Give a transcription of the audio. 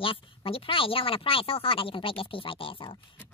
Yes, when you pry it, you don't want to pry it so hard that you can break this piece right there. So.